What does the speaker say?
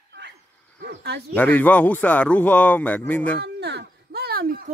Mert így van huszár ruha, meg minden. Nem, valamikor.